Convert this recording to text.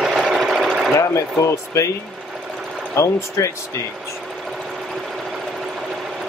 Now I'm at full speed on stretch stitch.